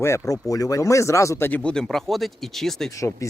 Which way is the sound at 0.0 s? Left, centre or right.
Left.